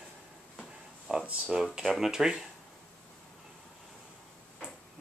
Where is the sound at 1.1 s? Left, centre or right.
Centre.